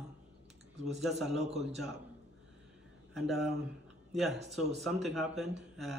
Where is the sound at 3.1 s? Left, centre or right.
Centre.